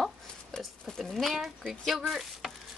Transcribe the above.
Just put them in there. Greek yogurt.